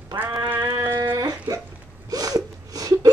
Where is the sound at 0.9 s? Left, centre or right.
Right.